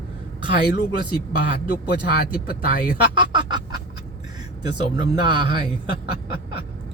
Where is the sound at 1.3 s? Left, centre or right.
Left.